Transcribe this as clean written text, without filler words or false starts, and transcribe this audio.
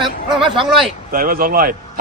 เรามา200 ใส่มา200